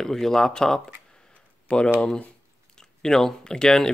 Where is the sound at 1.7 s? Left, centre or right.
Left.